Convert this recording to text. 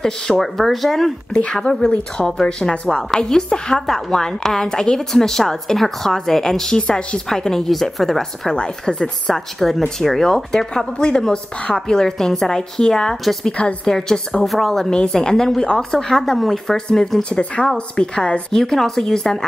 The short version. They have a really tall version as well. I used to have that one and I gave it to Michelle. It's in her closet and she says she's probably gonna use it for the rest of her life because it's such good material. They're probably the most popular things at IKEA just because they're just overall amazing. And then we also had them when we first moved into this house because you can also use them